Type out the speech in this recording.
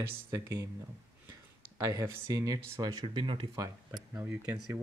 That's the game now. I have seen it, so I should be notified. But now you can see.